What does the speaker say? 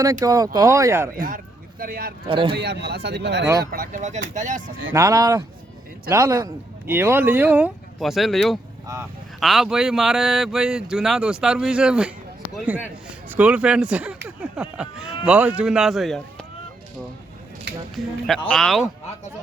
ને કહો કહો યાર. યાર મિત્ર યાર. અરે. યાર, મલાસાથી પધારે. હા. પડાકે બડાકે લીધા જા સસ્તા. ના ના ના ના, એવો લ્યો હું પછી લ્યો. હા. આ ભાઈ મારે ભાઈ જૂના દોસ્તાર બી છે ભાઈ. School friend. School friend છે, બહુ જૂના છે યાર. આવો. હા, કશો.